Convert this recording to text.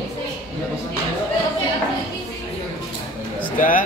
Scan.